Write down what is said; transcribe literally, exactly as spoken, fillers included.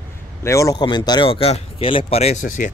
Leo los comentarios acá. ¿Qué les parece? Si